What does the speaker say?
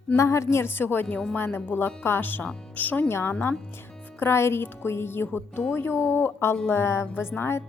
На гарнір сьогодні у мене була каша пшоняна. Вкрай рідко її готую, але ви знаєте,